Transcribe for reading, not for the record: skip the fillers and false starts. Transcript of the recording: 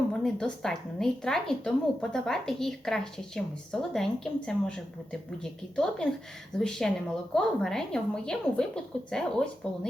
Вони достатньо нейтральні, тому подавати їх краще чимось солоденьким. Це може бути будь-який топінг, згущене молоко, варення. В моєму випадку це ось полуничне.